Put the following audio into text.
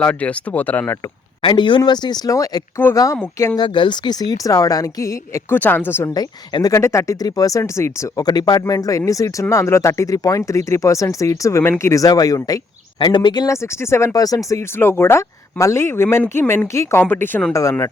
Allot చేస్తూ పోతారు అన్నట్టు. అండ్ యూనివర్సిటీస్లో ఎక్కువగా ముఖ్యంగా గర్ల్స్కి సీట్స్ రావడానికి ఎక్కువ ఛాన్సెస్ ఉంటాయి. ఎందుకంటే 33% సీట్స్, ఒక డిపార్ట్మెంట్లో ఎన్ని సీట్స్ ఉన్నా అందులో 33.33% సీట్స్ విమెన్కి రిజర్వ్ అయి ఉంటాయి. అండ్ మిగిలిన 67% సీట్స్లో కూడా మళ్ళీ విమెన్కి మెన్కి కాంపిటీషన్ ఉంటుంది అన్నట్టు.